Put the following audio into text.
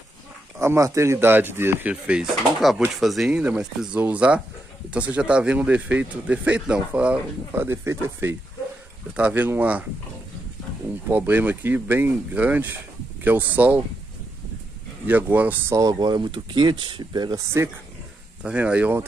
A maternidade dele que ele fez. Não acabou de fazer ainda, mas precisou usar. Então você já tá vendo um defeito. Defeito não, falar defeito é feio. Já tá vendo um problema aqui bem grande, que é o sol. E agora o sol agora é muito quente e pega seca. Tá vendo? Aí ontem.